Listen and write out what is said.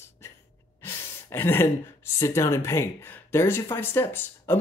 And then sit down and paint. There's your 5 steps.